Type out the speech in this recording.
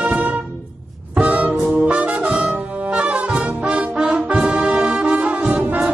(no speech)